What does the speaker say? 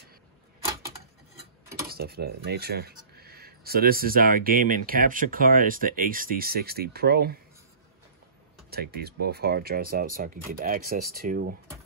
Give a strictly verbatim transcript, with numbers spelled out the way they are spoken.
Stuff of that nature. So this is our gaming capture card. It's the H D sixty Pro. Take these both hard drives out so I can get access to.